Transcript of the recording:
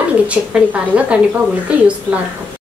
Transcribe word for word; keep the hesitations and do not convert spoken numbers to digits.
நீங்கள் செக் பண்ணி பாருங்கள், கண்டிப்பாக உங்களுக்கு யூஸ்ஃபுல்லாக இருக்கும்.